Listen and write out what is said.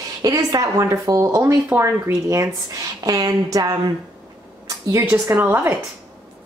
It is that wonderful, only 4 ingredients, and you're just gonna love it.